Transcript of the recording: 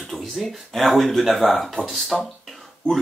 Autorisé, un royaume de Navarre protestant, ou le